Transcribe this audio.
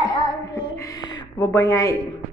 Vou banhar ele.